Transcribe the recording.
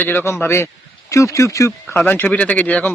যেরকম ভাবে চুপ চুপ চুপ খাদান ছবিটা থেকে যেরকম।